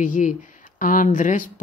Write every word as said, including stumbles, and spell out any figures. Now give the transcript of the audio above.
Άνδρες.